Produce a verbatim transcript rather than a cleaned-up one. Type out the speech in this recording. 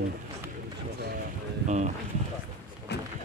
어.